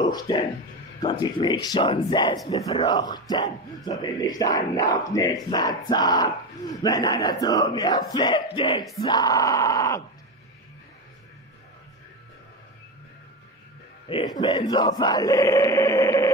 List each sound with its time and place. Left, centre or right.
0.0 s speech: centre
1.2 s battle cry: centre
8.5 s speech: centre
9.0 s battle cry: centre
14.0 s battle cry: centre